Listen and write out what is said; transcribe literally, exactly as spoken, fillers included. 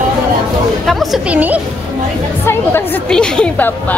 Kamu Sutini? Saya bukan Sutini, Bapak.